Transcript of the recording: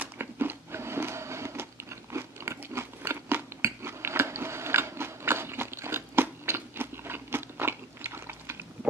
(no speech)